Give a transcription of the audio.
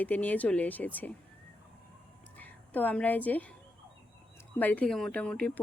নিয়ে চলে এসেছে। তো আমরা এই যে বাড়ি থেকে মোটামুটি।